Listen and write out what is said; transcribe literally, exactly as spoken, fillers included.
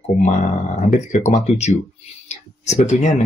hampir tiga koma tujuh. Sebetulnya.